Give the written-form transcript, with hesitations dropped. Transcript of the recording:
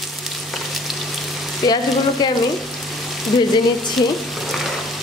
পেঁয়াজগুলোকে আমি ভেজে নিচ্ছি।